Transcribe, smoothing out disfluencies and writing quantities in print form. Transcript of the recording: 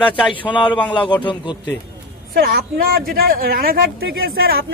আমরা চাই সোনার বাংলা গঠন করতে। স্যার, আপনার যেটা রানাঘাট থেকে স্যার।